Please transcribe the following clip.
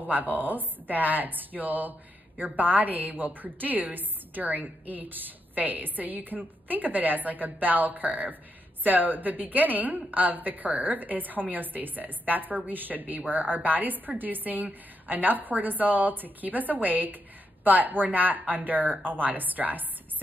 Levels that your body will produce during each phase. So you can think of it as like a bell curve. So the beginning of the curve is homeostasis. That's where we should be, where our body's producing enough cortisol to keep us awake, but we're not under a lot of stress.